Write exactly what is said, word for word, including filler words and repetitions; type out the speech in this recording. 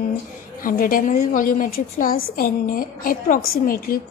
hundred milliliters volumetric flask and approximately.